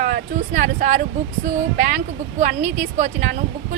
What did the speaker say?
చూసినారు sir. Books, bank book అన్నీ తీసుకొచ్చినాను. Book.